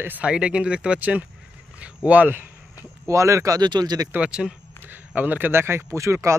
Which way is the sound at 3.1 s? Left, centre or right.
Right.